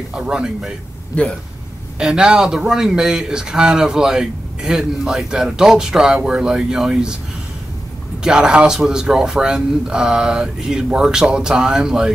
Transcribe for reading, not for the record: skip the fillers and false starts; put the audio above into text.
A running mate. Yeah. And now the running mate is kind of like hitting like that adult stride where, like, you know, he's got a house with his girlfriend. He works all the time. Like,